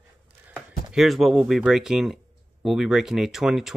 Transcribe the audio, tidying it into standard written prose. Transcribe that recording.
Here's what we'll be breaking. We'll be breaking a 2020.